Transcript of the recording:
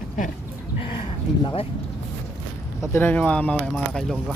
Ang laki. So, tinan nyo mga kailonggo.